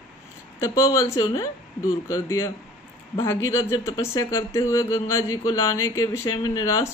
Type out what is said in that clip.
तपोबल से उन्हें दूर कर दिया। भागीरथ जब तपस्या करते हुए गंगा जी को लाने के विषय में निराश